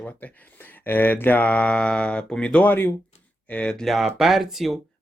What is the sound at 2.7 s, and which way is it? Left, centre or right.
Speech, left.